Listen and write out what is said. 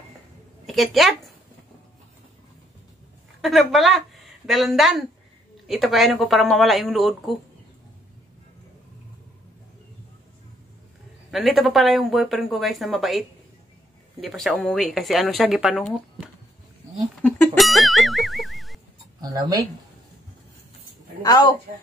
Ikit-kit! Ano pala? Dalandan. Ito kaya ko para mawala yung luod ko. Nandito pa pala yung boyfriend ko guys na mabait. Hindi pa siya umuwi kasi ano siya, gipanuhot. Ang lamig. Aw.